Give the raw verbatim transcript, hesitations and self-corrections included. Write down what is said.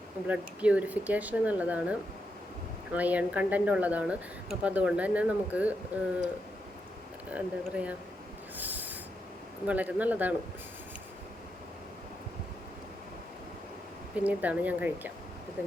Blood പ്യൂരിഫിക്കേഷന് നല്ലതാണ്, iron content ഉള്ളതാണ്. അപ്പോൾ അതുകൊണ്ട് തന്നെ നമുക്ക് എന്താ പറയുക, വളരെ നല്ലതാണ്. പിന്നെ ഇതാണ് ഞാൻ കഴിക്കാം. ഇത്.